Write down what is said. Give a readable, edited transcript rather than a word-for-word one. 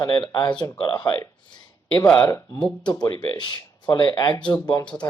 আয়োজন করা হয়। এবার মুক্ত পরিবেশ, ফলে একযোগ বন্ধ।